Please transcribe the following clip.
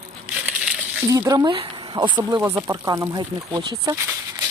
Відрами, особливо за парканом, геть не хочеться.